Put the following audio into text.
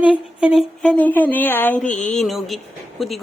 হেনে হেনে হেনে আইরে নগি।